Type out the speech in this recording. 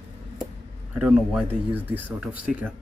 I don't know why they use this sort of sticker.